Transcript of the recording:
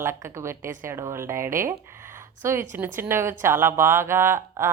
అక్కకి పెట్టేశాడు వాళ్ళ డాడీ. సో ఈ చిన్న చిన్నవి చాలా బాగా.